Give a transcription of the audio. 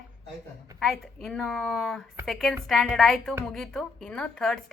ಆಯ್ತಾನ? ಆಯಿತು, ಇನ್ನು second standard ಆಯಿತು, ಮುಗೀತು. ಇನ್ನು ಥರ್ಡ್.